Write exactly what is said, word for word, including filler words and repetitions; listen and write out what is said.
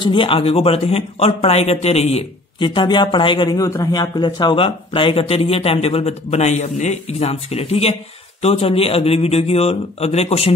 चलिए आगे को बढ़ते हैं और पढ़ाई करते रहिए। जितना भी आप पढ़ाई करेंगे उतना ही आपके लिए अच्छा होगा। पढ़ाई करते रहिए, टाइम टेबल बनाइए अपने एग्जाम्स के लिए, ठीक है। तो चलिए अगली वीडियो की ओर, अगले क्वेश्चन।